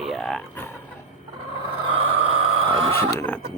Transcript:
Ayan. Alisin na natin.